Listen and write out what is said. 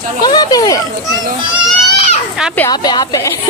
कहाँ पे है? आप पे, आप पे, आप पे।